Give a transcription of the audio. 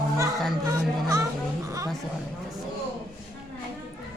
চান্দি হন্দি না করে হিজে কাছে বানাইতেছে।